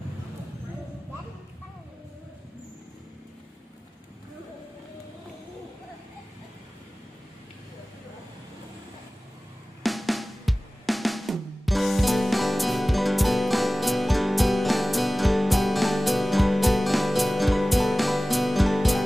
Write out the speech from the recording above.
(no speech)